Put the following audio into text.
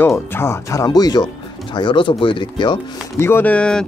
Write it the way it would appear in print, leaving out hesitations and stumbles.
자, 잘 안 보이죠? 자, 열어서 보여드릴게요. 이거는